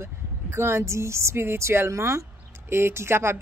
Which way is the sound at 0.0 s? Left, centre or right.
Right.